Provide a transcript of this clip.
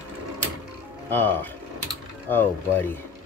Oh, buddy.